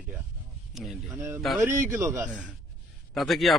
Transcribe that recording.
মানে মরেই গেল গাছ। তাতে কি?